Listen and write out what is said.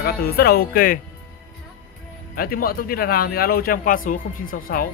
Các thứ rất là ok. Đấy, thì mọi thông tin đặt hàng thì alo cho em qua số 0966.